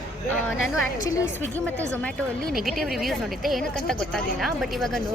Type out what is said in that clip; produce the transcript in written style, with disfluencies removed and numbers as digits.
ನಾನು ಆ್ಯಕ್ಚುಲಿ ಸ್ವಿಗ್ಗಿ ಮತ್ತು ಝೊಮ್ಯಾಟೊ ಅಲ್ಲಿ ನೆಗೆಟಿವ್ ರಿವ್ಯೂಸ್ ನೋಡಿದ್ದೆ, ಏನಕ್ಕಂತ ಗೊತ್ತಾಗಿಲ್ಲ. ಬಟ್ ಇವಾಗ.